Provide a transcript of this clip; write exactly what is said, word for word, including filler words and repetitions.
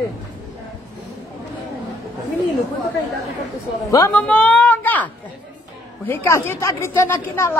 Menino, põe pra carregar que a pessoa. Vamos, Monga! O Ricardinho tá gritando aqui na live.